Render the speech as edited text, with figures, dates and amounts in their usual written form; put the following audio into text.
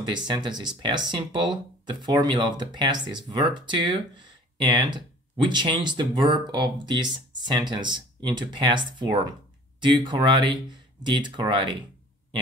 This sentence is past simple. The formula of the past is verb 2, and we change the verb of this sentence into past form. Do karate, did karate.